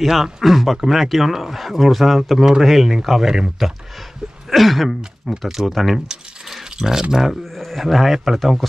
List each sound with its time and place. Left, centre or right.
0.0 s speech: centre